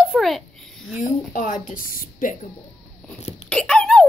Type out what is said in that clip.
For it. You are despicable. I know.